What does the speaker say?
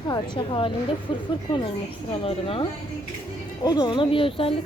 Parça halinde fırfır konulmuş şuralarına. O da ona bir özellik.